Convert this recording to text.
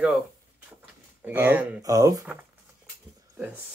Go. Again. Of? This.